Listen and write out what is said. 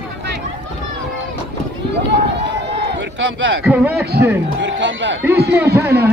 Good comeback. Correction. Good comeback. East Montana.